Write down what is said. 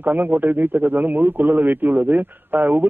கந்தன்கோட்டை நீர்த்தேக்கத்தில் வந்து முழு கொள்ளளவு எட்டியுள்ளது. உபரி.